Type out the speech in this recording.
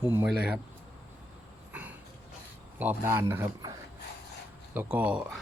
หุ้มไว้เลยครับ รอบด้านนะครับ แล้วก็